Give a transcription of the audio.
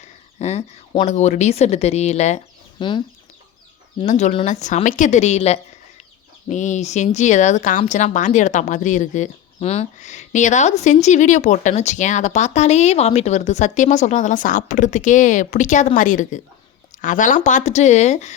உனக்கு ஒரு டீசெண்டு தெரியல. இன்னும் சொல்லணுன்னா சமைக்க தெரியல. நீ செஞ்சு ஏதாவது காமிச்சேன்னா வாந்தி எடுத்த மாதிரி இருக்குது. நீ ஏதாவது செஞ்சு வீடியோ போட்டேன்னு வச்சுக்கேன், அதை பார்த்தாலே வாமிட் வருது. சத்தியமாக சொல்கிறேன், அதெல்லாம் சாப்பிட்றதுக்கே பிடிக்காத மாதிரி இருக்குது. அதெல்லாம் பார்த்துட்டு.